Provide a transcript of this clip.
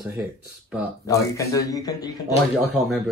Hits, but oh, you can do. I can't remember.